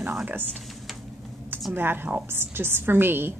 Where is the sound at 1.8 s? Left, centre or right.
Right.